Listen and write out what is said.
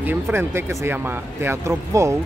Aquí enfrente, que se llama Teatro Vogue.